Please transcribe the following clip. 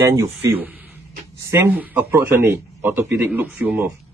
Then you feel. Same approach only. Orthopedic look, feel, move.